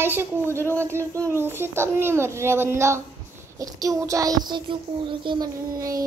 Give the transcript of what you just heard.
से कूद रहे हो, मतलब तुम रूफ से तब नहीं मर रहे बंदा, इतनी ऊंचाई से क्यों कूद के मर रहे?